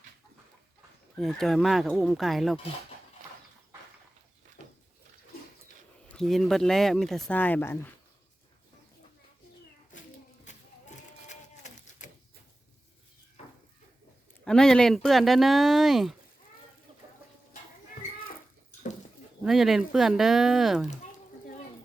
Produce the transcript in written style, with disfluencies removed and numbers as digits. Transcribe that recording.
พ่อใหญ่จอยมากกับอุ้มไก่แล้วพู้น หินเบิดแล้วมีแต่ทรายบาน อันนั้นอย่าเล่นเปื้อนเด้อเนย เนยอย่าเล่นเปื้อนเด้อ